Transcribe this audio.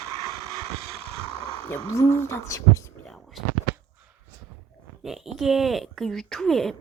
네, 문이 닫히고 있습니다. 하고 있습니다. 네, 이게 그 유튜브에.